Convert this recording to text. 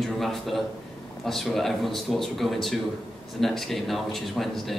Room after. That's where everyone's thoughts were going to. Is the next game now, which is Wednesday.